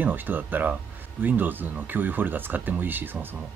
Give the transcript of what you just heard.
の人だったら Windows の共有フォルダ使ってもいいし、そもそも。